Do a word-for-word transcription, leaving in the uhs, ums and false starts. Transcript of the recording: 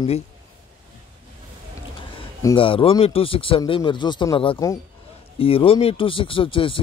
ఇంకా రోమీ two six అండి మీరు చూస్తున్న రకం. ఈ రోమీ టూ సిక్స్ వచ్చేసి.